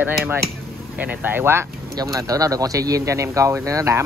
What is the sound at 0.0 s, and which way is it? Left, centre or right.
Speech, centre.